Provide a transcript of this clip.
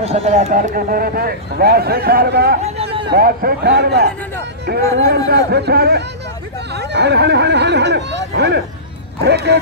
سڳڙا تعلقي موري تي. واه سيٺار واه، واه سيٺار واه، اهو روحل دا سيٺار. هڻ هڻ هڻ هڻ هڻ هڻ. ٺيڪي.